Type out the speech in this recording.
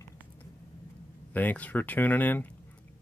Thanks for tuning in.